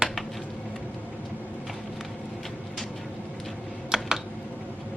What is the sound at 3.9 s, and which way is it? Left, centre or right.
Typing, centre.